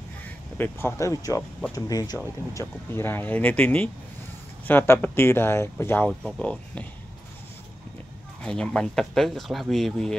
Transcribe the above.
តែពេលផុសទៅវាជាប់បទចម្រៀងជាប់អីទៅវាជាប់ copyright។ ហើយនៅទីនេះសុទ្ធតែប្រទាលដែលប្រយោជន៍បងប្អូននេះហើយខ្ញុំបាញ់ទឹកទៅខ្លះវា។